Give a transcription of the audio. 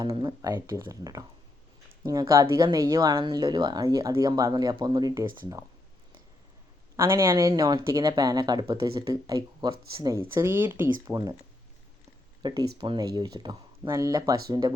ഞാനൊന്ന് വഴറ്റിയെടുത്തിട്ടുണ്ട് കേട്ടോ. നിങ്ങൾക്ക് അധികം നെയ്യ് വേണമെന്നുള്ളൊരു അധികം പാർന്നോളി, അപ്പോൾ ഒന്നുകൂടി ടേസ്റ്റ് ഉണ്ടാവും. അങ്ങനെ ഞാൻ നോൺ സ്റ്റിക്കിന്റെ പാനൊക്കെ അടുപ്പത്ത് വെച്ചിട്ട് അതിൽ കുറച്ച് നെയ്യ്, ചെറിയ ടീസ്പൂണിന് ഒരു ടീസ്പൂൺ നെയ്യ് ഒഴിച്ചിട്ടോ. നല്ല പശുവിന്റെ.